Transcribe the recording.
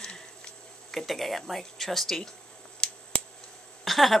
Good thing I got my trusty.